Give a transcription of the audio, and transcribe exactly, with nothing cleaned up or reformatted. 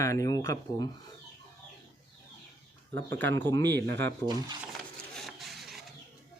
ห้านิ้วครับผม รับประกันคมมีดนะครับผม